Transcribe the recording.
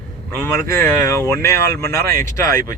நம்மளுக்கு 1.25 மணி நேரம் எக்ஸ்ட்ரா ஆகிப்போச்சு.